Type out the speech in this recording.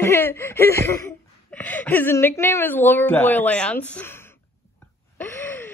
His nickname is Loverboy Lance.